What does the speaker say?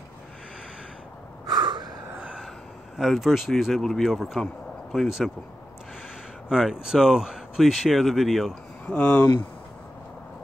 Adversity is able to be overcome, plain and simple. All right, so please share the video.